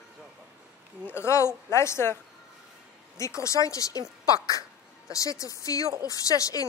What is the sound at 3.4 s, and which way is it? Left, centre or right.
Speech, left.